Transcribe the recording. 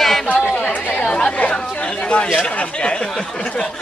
Em.